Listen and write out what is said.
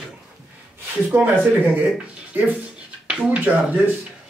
इसको हम ऐसे लिखेंगे, if two charges